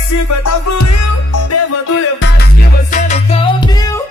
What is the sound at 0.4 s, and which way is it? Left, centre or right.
Music, left.